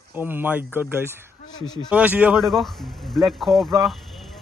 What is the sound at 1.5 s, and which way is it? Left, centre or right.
Speech, centre.